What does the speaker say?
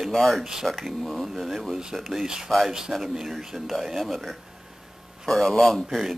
Large sucking wound, and it was at least 5 centimeters in diameter for a long period.